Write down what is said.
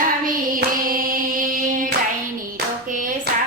આવી રે. ગાયની ડોકે.